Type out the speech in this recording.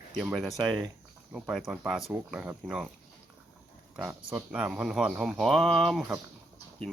เตรียมไว้จะใส่ลงไปตอนปลาสุกนะครับพี่น้อง ก็ซดน้ำร้อนๆหอมๆครับ